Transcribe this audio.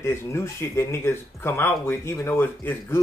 This new shit that niggas come out with, even though it's good.